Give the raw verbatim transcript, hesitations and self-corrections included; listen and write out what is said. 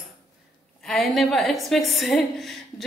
I never expect say.